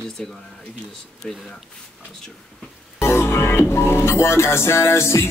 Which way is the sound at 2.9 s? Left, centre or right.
Left.